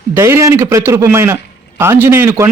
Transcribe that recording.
ధైర్యానికి ప్రతిరూపమైన ఆంజనేయుని కొండ.